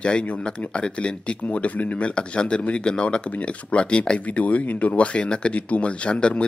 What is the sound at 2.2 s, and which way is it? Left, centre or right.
Speech, left.